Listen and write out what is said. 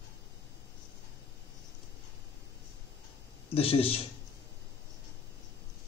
This is